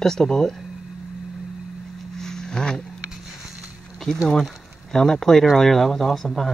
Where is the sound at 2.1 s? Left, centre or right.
Centre.